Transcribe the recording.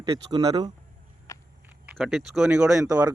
కట్టించుకున్నారు. కట్టించుకొని కూడా ఇంతవరకు.